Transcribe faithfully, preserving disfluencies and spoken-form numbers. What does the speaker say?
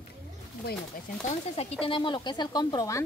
Bueno, pues entonces aquí tenemos lo que es el comprobante.